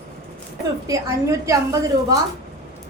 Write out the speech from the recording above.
50, 550 രൂപ.